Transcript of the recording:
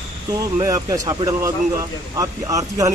तो मैं आपके यहाँ छापे डलवा दूंगा, आपकी आर्थिक हानि।